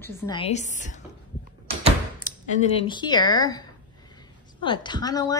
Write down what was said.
Which is nice. And then in here, there's not a ton of light.